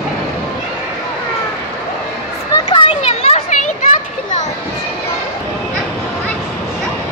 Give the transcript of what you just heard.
Spokojnie, można ich dotknąć.